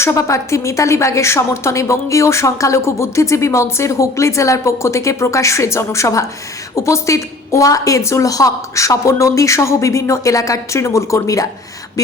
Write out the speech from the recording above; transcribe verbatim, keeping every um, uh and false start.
লোকসভা প্রার্থী মিতালি বাগের সমর্থনে বঙ্গীয় সংখ্যালঘু বুদ্ধিজীবী মঞ্চের হুগলি জেলার পক্ষ থেকে প্রকাশ্যে জনসভা। উপস্থিত ওয়ায়েজুল হক, স্বপন নন্দী সহ বিভিন্ন এলাকার তৃণমূল কর্মীরা।